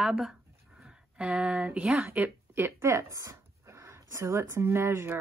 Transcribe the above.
And yeah, it fits. So let's measure.